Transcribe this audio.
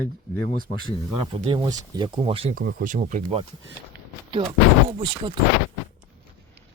Дивимось машини. Зараз подивимось, яку машинку ми хочемо придбати. Так, коробочка тут.